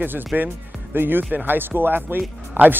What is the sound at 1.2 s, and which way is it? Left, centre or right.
Speech, right.